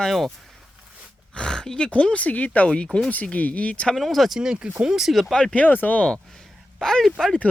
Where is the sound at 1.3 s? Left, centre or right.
Centre.